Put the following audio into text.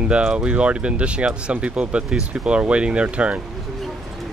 And we've already been dishing out to some people, but these people are waiting their turn.